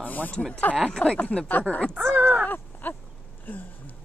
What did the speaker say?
Watch them attack like in the birds.